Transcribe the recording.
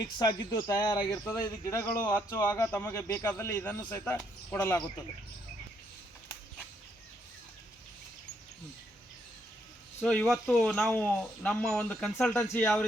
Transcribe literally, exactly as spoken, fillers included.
Mix ಆಗಿದ್ದು ತಯಾರಾಗಿರ್ತದೆ. ಇದು ಗಿಡಗಳು ಹಚ್ಚುವಾಗ ತಮಗೆ ಬೇಕಾದಲ್ಲಿ ಇದನ್ನು ಸಹಿತ ಕೊಡಲಾಗುತ್ತದೆ. ಸೊ ಇವತ್ತು ನಾವು ನಮ್ಮ ಒಂದು ಕನ್ಸಲ್ಟೆನ್ಸಿ ಯಾವ.